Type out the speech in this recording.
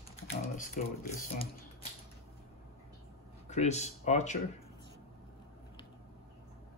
Let's go with this one. Chris Archer.